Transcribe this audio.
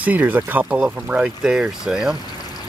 See, there's a couple of them right there, see them?